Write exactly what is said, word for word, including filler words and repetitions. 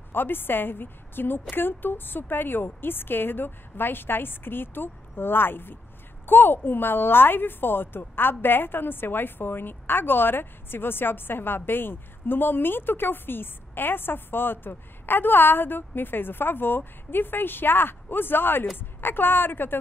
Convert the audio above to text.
Observe que no canto superior esquerdo vai estar escrito Live. Com uma live foto aberta no seu iPhone, agora, se você observar bem, no momento que eu fiz essa foto, Eduardo me fez o favor de fechar os olhos. É claro que eu tenho